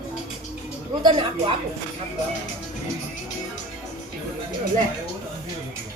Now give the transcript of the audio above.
હું તને આપું, આપું, આપું, આપું. લે.